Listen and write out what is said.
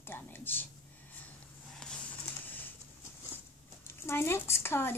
Damage. My next card